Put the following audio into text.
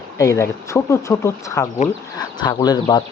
এই দেখে ছোট ছোট ছাগল, ছাগলের বাচ্চা।